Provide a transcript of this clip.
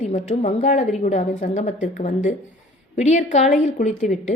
மற்றும் வங்காள விரிகுடாவின் சங்கமத்திற்கு வந்து விடியற்காலையில் குளித்துவிட்டு.